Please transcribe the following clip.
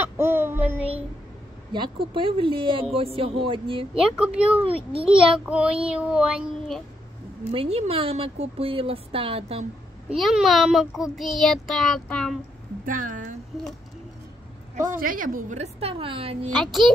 Умный. Я купив Лего сьогодні. Я купил Лего сегодня. Мені мама купила з татом. Я мама купила татом. Да. А ще я був в ресторані. А.